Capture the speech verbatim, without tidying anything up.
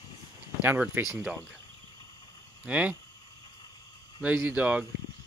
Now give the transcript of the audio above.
Downward facing dog. Eh? Lazy dog.